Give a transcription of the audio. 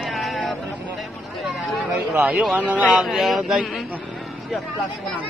Rayo, ano nga, day? Yeah, plus 100.